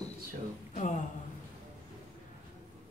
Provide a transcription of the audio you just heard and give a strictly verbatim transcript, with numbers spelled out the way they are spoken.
Zo. Oh.